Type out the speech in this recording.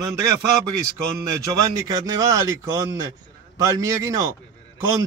Andrea Fabris, con Giovanni Carnevali, con Palmieri No, con